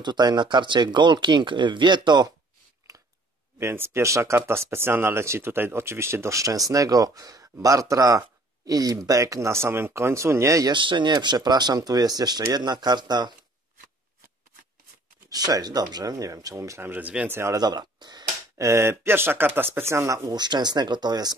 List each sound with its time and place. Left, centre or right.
0.0 s speech: right
3.5 s speech: right
10.7 s speech: right
15.2 s speech: right
16.8 s speech: right
17.6 s speech: right
18.6 s speech: right
20.3 s speech: right